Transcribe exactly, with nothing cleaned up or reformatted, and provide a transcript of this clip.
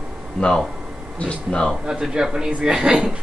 No. Just no. Not the Japanese guy.